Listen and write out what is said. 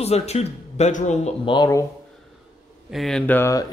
This is their two-bedroom model, and